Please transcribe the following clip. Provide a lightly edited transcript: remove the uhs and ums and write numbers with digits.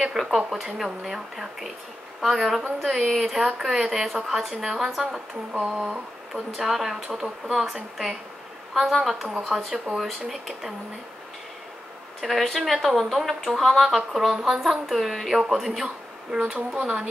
별거 없고 재미없네요, 대학교 얘기. 막 여러분들이 대학교에 대해서 가지는 환상 같은 거 뭔지 알아요. 저도 고등학생 때 환상 같은 거 가지고 열심히 했기 때문에 제가 열심히 했던 원동력 중 하나가 그런 환상들이었거든요. 물론 전부는.